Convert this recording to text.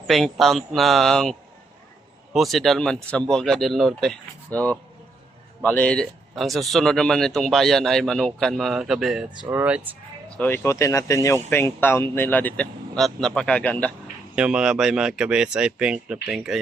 Pink Town ng Jose Dalman, Zamboanga del Norte. So, bali, ang susunod naman itong bayan ay Manukan, mga kabets. Alright. So, ikutin natin yung pink town nila dito. At napakaganda. Yung mga bay, mga kabets, ay pink na pink.